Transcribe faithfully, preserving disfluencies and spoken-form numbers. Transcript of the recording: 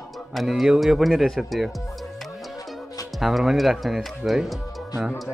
अनि यो यो पनि रहेछ त, यो हाम्रोमा नि राख्छन् यस्तो है। अँ।